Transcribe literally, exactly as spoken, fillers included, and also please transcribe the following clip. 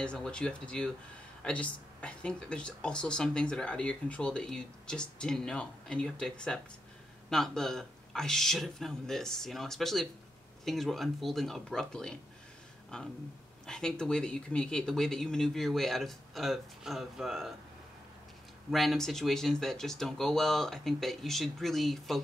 Is and what you have to do. I just, I think that there's also some things that are out of your control that you just didn't know and you have to accept. Not the, I should have known this, you know, especially if things were unfolding abruptly. Um, I think the way that you communicate, the way that you maneuver your way out of, of, of uh, random situations that just don't go well, I think that you should really focus.